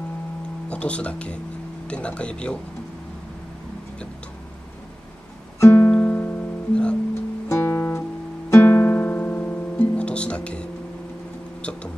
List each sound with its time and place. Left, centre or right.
0.7 s speech: centre
5.6 s music: left
5.9 s music: left
7.4 s guitar: left
8.5 s music: left; by 10.7 s centre